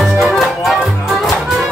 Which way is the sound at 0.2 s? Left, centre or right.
Centre.